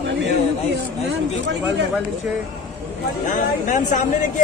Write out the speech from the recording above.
Mobile नीचे। Ma'am सामने देखिए।